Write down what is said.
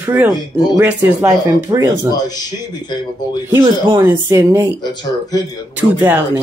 rest of his life in prison. She became a bully. He was born in 78. That's her opinion. 2000.